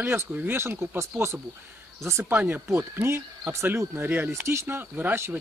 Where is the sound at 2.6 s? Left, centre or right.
Right.